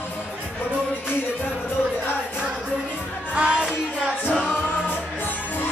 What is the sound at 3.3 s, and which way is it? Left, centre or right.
Music, right.